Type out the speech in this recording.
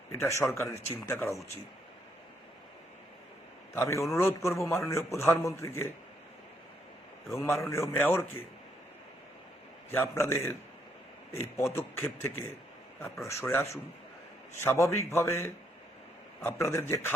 এটা সরকারের চিন্তা করা উচিত। তা আমি অনুরোধ করব মাননীয় প্রধানমন্ত্রীকে এবং মাননীয় মেয়রকে যে আপনাদের এই পদক্ষেপ থেকে আপনারা সরে আসুন। স্বাভাবিকভাবে আপনাদের যে